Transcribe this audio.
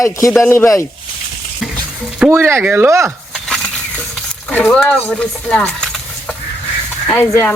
খিদানি ভাই পুইরা গেল। রোয়া ভরিস না। এই যে।